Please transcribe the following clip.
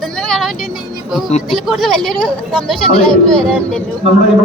കാണാൻ പറ്റുന്ന ഇനിയിപ്പോ ഇതിൽ കൂടുതൽ വലിയൊരു സന്തോഷം എന്റെ ലൈഫിൽ വരാനില്ലല്ലോ.